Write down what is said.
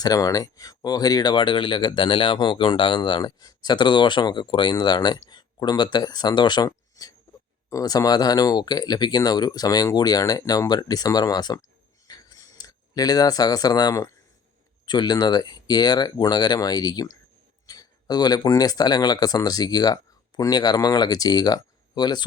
അവസരമാണ്. ഓഹരി ഇടപാടുകളിലൊക്കെ ധനലാഭമൊക്കെ ഉണ്ടാകുന്നതാണ്. ശത്രുദോഷമൊക്കെ കുറയുന്നതാണ്. കുടുംബത്തെ സന്തോഷം സമാധാനവും ഒക്കെ ലഭിക്കുന്ന ഒരു സമയം കൂടിയാണ് നവംബർ ഡിസംബർ മാസം. ലളിതാ സഹസ്രനാമം ചൊല്ലുന്നത് ഏറെ ഗുണകരമായിരിക്കും. അതുപോലെ പുണ്യസ്ഥലങ്ങളൊക്കെ സന്ദർശിക്കുക, പുണ്യകർമ്മങ്ങളൊക്കെ ചെയ്യുക. അതുപോലെ.